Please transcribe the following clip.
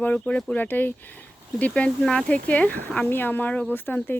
উপরে পুরাটাই ডিপেন্ড না থেকে আমি আমার অবস্থান থেকে।